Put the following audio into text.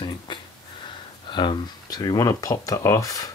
So we want to pop that off.